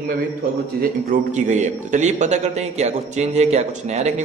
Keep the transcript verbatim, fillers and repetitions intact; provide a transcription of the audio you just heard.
में भी थोड़ा बहुत चीज़ें इंप्रूव की गई है। तो चलिए पता करते हैं क्या कुछ चेंज है, क्या कुछ नया देखने।